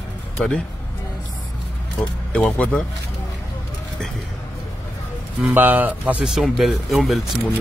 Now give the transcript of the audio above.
Tande? E w ap kontan? M pa, paske se yon bèl timoun.